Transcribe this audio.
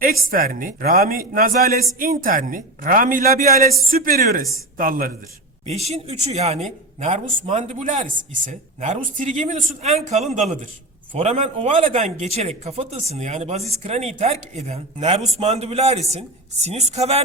Externi, rami nasales interni, rami labiales superiores dallarıdır. 5'in 3'ü yani nervus mandibularis ise nervus trigeminus'un en kalın dalıdır. Foramen ovale'den geçerek kafatasını yani basis cranii terk eden nervus mandibularis'in sinüs.